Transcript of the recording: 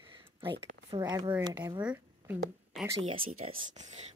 like, forever and ever. I mean, actually, yes, he does.